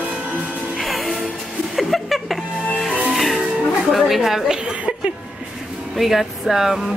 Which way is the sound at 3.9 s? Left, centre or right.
Centre.